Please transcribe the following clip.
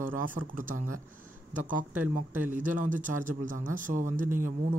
ஒரு ஆஃபர் கொடுத்தாங்க. இந்த காக்டைல் மாக்டைல் இதெல்லாம் வந்து சார்ஜபிள் தாங்க. ஸோ வந்து நீங்கள் 3